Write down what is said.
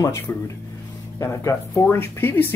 Much food. And I've got 4-inch PVC.